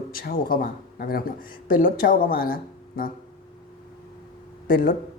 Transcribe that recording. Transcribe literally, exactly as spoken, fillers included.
เช่าเข้ามานะพี่น้องเป็นรถเช่าเข้ามานะเนาะ เป็นรถ